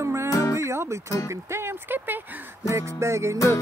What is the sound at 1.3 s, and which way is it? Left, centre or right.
Speech, right.